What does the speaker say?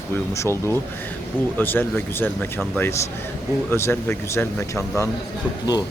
Buyurmuş olduğu bu özel ve güzel mekandayız. Bu özel ve güzel mekandan kutlu.